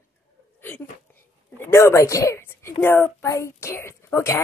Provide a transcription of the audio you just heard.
Nobody cares. Nobody cares. Okay?